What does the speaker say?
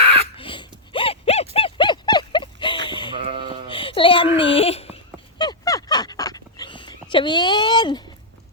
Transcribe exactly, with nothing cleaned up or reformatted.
แล่นหนี ชวิน